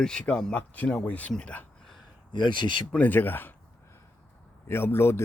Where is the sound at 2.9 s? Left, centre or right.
Left.